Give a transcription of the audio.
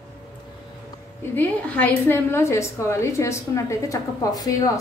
ఇది హై ఫ్లేమ్లో చేసుకోవాలి. చేసుకున్నట్టయితే చక్కగా పఫీగా.